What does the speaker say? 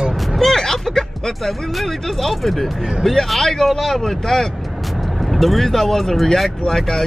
Right, I forgot about that. We literally just opened it. Yeah. But yeah, I ain't gonna lie with that. The reason I wasn't reacting like I